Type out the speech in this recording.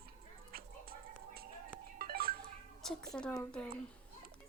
Çok güzel oldu.